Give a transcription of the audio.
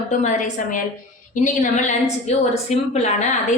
To Madurai சமையல். இன்றைக்கி நம்ம லஞ்சுக்கு ஒரு சிம்பிளான அதே